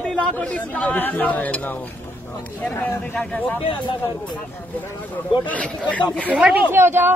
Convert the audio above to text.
उमर पीछे हो जाओ।